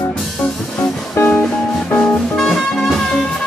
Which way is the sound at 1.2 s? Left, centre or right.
Left.